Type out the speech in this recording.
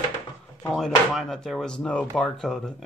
only to find that there was no barcode.